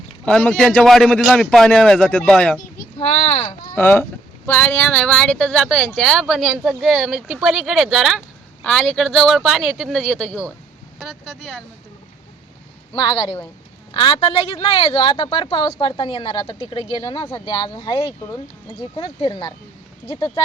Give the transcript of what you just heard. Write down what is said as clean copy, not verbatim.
आणि मग त्यांच्या वाडीमध्येच आम्ही पाणी आणायला जातात बाया. हा. हा. पाणी आणाय वाडीतच जातो यांच्या, पण यांचं म्हणजे ती पलीकडे आहे जरा, अलीकडे जवळ पाणी आहे, तिथनंच येतो घेऊन. परत कधी याल मग तुम्ही? माघारी होईन आता लगेच नाही यायचो, आता पर पाऊस पडताना येणार. आता तिकडे गेलो ना सध्या, अजून आहे इकडून, म्हणजे इकडूनच फिरणार जिथं.